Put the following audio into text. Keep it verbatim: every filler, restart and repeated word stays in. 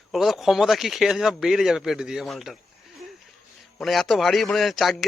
ওর কথা ক্ষমতা কি খেয়ে সব বেরিয়ে যাবে পেট দিয়ে মালটার, মানে এত ভারী, মানে চাক।